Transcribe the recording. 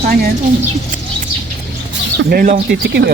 Kaya ito. Ngayon lang ako titikim eh.